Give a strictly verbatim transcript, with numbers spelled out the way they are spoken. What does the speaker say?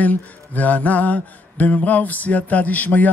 וענה בממרה ובסייעתא דשמיא.